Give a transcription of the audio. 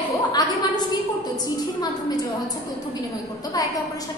আগে মানুষ কি করতো, চিঠির মাধ্যমে হচ্ছে তথ্য বিনিময় করতো বা একে অপরের সাথে।